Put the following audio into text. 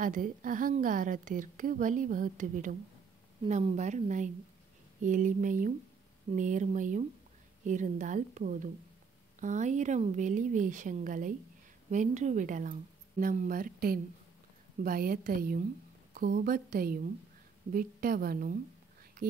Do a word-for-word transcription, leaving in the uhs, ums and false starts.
அது அகங்காரத்திற்கு வழிவகுத்துவிடும். Number nine, எளிமையும் நேர்மையும் இருந்தால் போதும், ஆயிரம் வெளி வேஷங்களை வென்றுவிடலாம். நம்பர் டென், பயத்தையும் கோபத்தையும் விட்டவனும்.